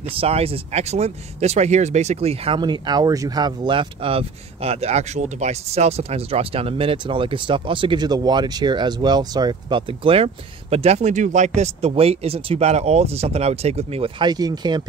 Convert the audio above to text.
The size is excellent. This right here is basically how many hours you have left of the actual device itself. Sometimes it drops down to minutes and all that good stuff. Also gives you the wattage here as well. Sorry about the glare, but definitely do like this. The weight isn't too bad at all. This is something I would take with me with hiking, camping.